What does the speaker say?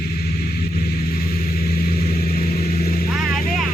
Nah, ini.